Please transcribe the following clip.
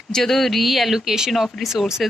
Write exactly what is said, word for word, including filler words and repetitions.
جدوں ری allocation of resources.